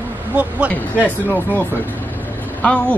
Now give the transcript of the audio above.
What is? Yes, in North Norfolk. Oh.